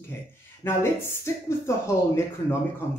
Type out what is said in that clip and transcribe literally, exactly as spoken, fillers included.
Okay, now let's stick with the whole Necronomicon.